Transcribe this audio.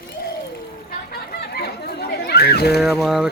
এই যে আমার।